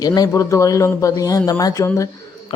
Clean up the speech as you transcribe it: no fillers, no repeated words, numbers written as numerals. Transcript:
என்னை பொறுத்தவரையில் வந்து பார்த்தீங்கன்னா இந்த மேட்ச் வந்து.